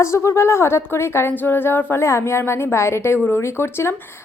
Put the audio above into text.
আজ দুপুরবেলা হঠাৎ করেই কারেন্ট চলে যাওয়ার ফলে আমি আর মানি বাইরেটাই হুড়োহুড়ি করছিলাম।